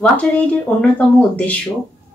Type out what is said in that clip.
Water এইডের অন্যতম উদ্দেশ্য।